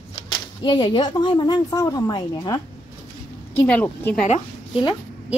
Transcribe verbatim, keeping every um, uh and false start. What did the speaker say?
เอียอย่าเยอะต้องให้มานั่งเฝ้าทำไมเนี่ยฮะ กินไปลูกกินไปแล้วกินแล้วเอีย